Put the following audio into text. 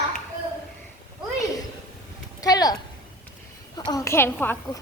อุ้ย ใช่เหรอ อ๋อแขนขวากู